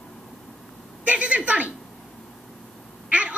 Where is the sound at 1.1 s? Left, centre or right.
Right.